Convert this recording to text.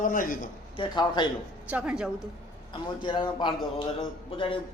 નહીં દીધો કે ખાવા ખાઈ લો. ચોકણ જવું તું? આમ ચેરાનો પહાડ જતો હતો એટલે પહોંચાડી.